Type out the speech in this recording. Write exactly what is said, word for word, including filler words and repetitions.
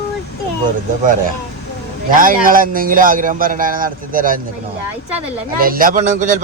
വെറുതെ പറയാ. ഞാൻ നിങ്ങളെ എന്തെങ്കിലും ആഗ്രഹം പറയണ നടത്തി തരാൻ നിൽക്കണോ? ഇല്ല, ഇച്ചതല്ല. അല്ല, എല്ലാ പെണ്ണുങ്ങൾക്കും ചിലപ്പോ.